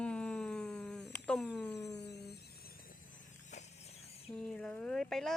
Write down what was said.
ตุ้ม นี่เลยไปเล